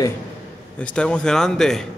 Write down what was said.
Está emocionante.